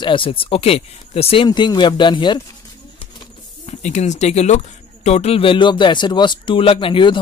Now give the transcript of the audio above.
Assets. Okay, the same thing we have done here. You can take a look. Total value of the asset was 2,92,000.